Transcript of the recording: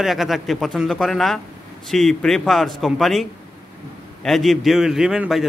একা থাকতে পছন্দ করে না। She prefers company as if they will remain by the